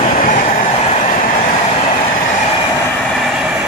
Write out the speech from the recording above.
(no speech)